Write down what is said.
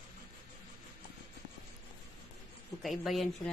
Magkaiba yan sila.